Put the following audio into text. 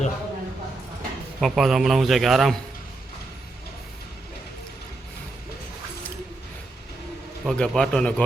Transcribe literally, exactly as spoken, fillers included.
પપ્પા તો હમણાં હું છે કે આરામ, પગે પાટો ને.